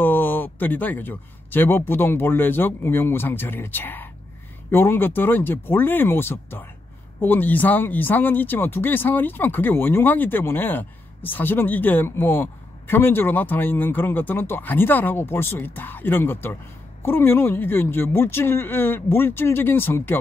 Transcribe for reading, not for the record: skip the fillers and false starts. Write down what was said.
모습들이다 이거죠. 제법 부동 본래적 무명무상 절일체. 요런 것들은 이제 본래의 모습들 혹은 이상은 있지만 두 개의 상은 있지만 그게 원융하기 때문에 사실은 이게 뭐 표면적으로 나타나 있는 그런 것들은 또 아니다라고 볼 수 있다. 이런 것들. 그러면은 이게 이제 물질적인 성격.